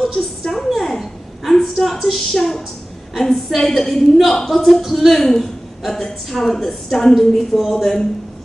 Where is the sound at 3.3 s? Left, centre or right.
Centre.